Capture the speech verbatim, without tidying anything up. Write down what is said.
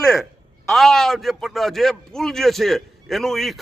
આ જે પટ- જે પુલ જે છે એનું ઈ.